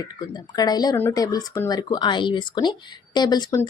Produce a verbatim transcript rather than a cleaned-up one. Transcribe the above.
పెట్టుకుందాం. కడాయిలో రెండు టేబుల్ స్పూన్ వరకు ఆయిల్ వేసుకొని టేబుల్ స్పూన్.